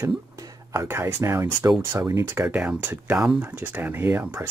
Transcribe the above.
Okay, it's now installed, so we need to go down to done, just down here, and press